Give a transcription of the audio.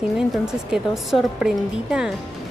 Entonces quedó sorprendida.